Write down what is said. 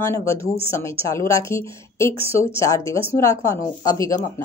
વધુ સમય ચાલુ રાખી 104 દિવસનું રાખવાનો અભિગમ અપનાવ્યો.